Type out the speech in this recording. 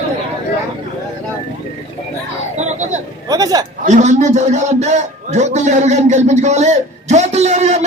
ఇవన్నీ జరగాలంటే జ్యోతుల నెహ్రూ గారిని గెలిపించుకోవాలి. జ్యోతుల నెహ్రూ గారిని.